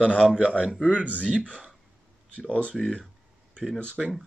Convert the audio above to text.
Dann haben wir ein Ölsieb, sieht aus wie Penisring.